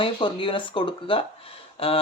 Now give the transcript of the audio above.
Forgiveness കൊടുക്കുക.